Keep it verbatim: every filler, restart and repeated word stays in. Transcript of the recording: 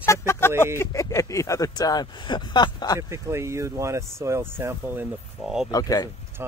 Typically, Any other time. Typically you'd want a soil sample in the fall because Okay. of time.